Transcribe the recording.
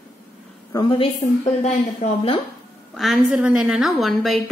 ரொம்பவே சிம்பிள் தான் இந்த ப்ராப்ளம். ஆன்சர் வந்து என்னன்னா 1 by